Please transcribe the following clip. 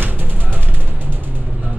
Wow.